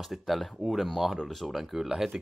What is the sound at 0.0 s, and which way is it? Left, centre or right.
Speech, centre.